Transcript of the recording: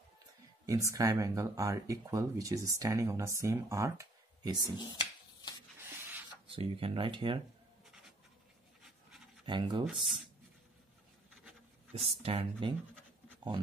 Inscribed angle are equal, which is standing on a same arc AC. So you can write here angles standing on